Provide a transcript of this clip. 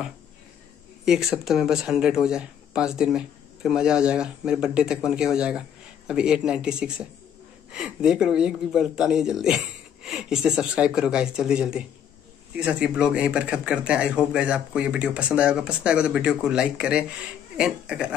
एक सप्ताह में बस 100 हो जाए 5 दिन में, फिर मज़ा आ जाएगा। मेरे बर्थडे तक 1K हो जाएगा। अभी 896 है, देख लो एक भी बढ़ता नहीं है जल्दी। इसलिए सब्सक्राइब करो गाइस जल्दी जल्दी। इसी के साथ ये ब्लॉग यहीं पर ख़त्म करते हैं। I hope guys आपको ये वीडियो पसंद आया होगा। पसंद आएगा तो वीडियो को लाइक करें एंड अगर।